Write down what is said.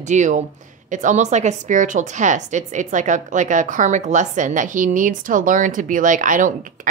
Do. It's almost like a spiritual test. It's like a karmic lesson that he needs to learn to be like, I don't